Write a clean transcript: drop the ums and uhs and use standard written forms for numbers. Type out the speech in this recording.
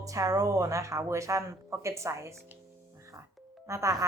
Tarot นะคะเวอร์ชัน Pocket Size นะคะ หน้าตา